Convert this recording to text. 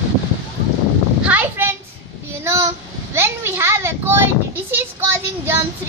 Hi friends, you know, when we have a cold, disease causing germs